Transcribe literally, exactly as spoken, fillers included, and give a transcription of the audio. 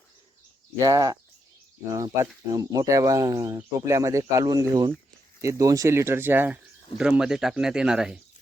या अ, पात मोठ्या बा- टोपल्यामध्ये कालवून घेऊन ते दोनशे लिटरच्या ड्रममध्ये टाकण्यात येणार आहे.